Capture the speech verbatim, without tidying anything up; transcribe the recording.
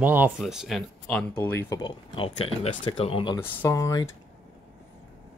Marvelous and unbelievable. Okay, let's take a look on, on the side.